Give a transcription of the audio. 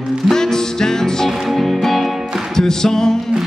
Let's dance to the song.